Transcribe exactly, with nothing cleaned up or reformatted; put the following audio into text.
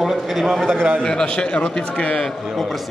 Který máme tak rádi. To je naše erotické poprsí.